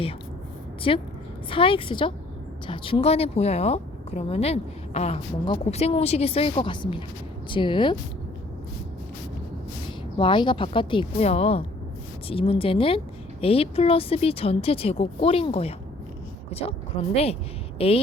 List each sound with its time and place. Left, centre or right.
0.8 s a woman's voice: centre
10.2 s a woman's voice: centre